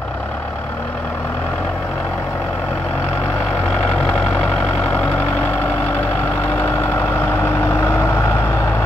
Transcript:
(no speech)